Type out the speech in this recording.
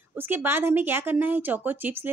उसके बाद हमें क्या करना है, चोको चिप्स ले।